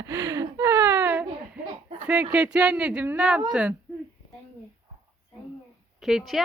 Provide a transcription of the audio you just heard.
Sen keçi anneciğim ne yaptın? Sen ye. Sen ye. Keçi.